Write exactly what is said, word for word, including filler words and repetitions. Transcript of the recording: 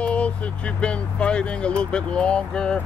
Since you've been fighting a little bit longer.